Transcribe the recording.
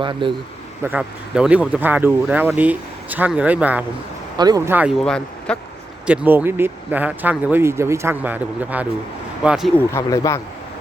มาณนึงนะครับ เดี๋ยววันนี้ผมจะพาดูนะ วันนี้ช่างยังไม่มาผม ตอนนี้ผมถ่ายอยู่ประมาณสัก7 โมงนิดๆนะฮะช่างยังไม่มีช่างมาเดี๋ยวผมจะพาดูว่าที่อู่ทำอะไรบ้าง